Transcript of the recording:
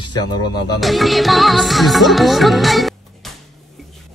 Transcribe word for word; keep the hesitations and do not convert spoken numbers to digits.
Криштиану Роналдо.